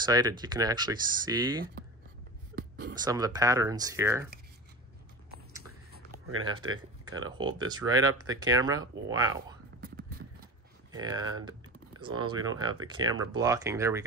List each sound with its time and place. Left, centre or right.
0.0 s speech: centre
2.5 s a sound: right
3.0 s speech: centre
6.2 s speech: right
7.2 s speech: centre
9.8 s whispering: right
10.9 s speech: centre